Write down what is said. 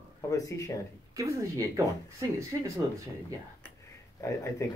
How about a sea shanty? Give us a sea. Go on, sing it. Sing us a little shanty. Yeah. I think.